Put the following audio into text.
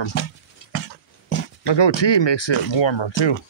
My goatee makes it warmer too.